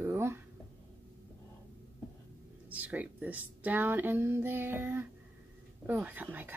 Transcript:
Scrape this down in there. Oh, I got my